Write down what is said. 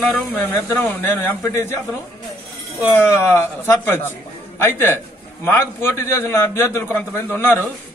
మేమిద్దరం, నేను ఎంపీటీసీ, అతను సర్పంచ్. అయితే మాకు పోటీ చేసిన అభ్యర్థులు కొంతమంది ఉన్నారు.